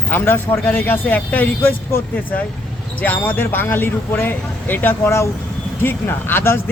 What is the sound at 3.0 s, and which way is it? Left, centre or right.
Speech, left.